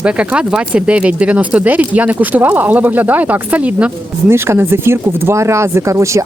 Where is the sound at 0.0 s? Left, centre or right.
Centre.